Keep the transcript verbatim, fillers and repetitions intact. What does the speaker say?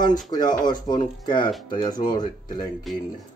Hanskoja olisi voinut käyttää ja suosittelenkin.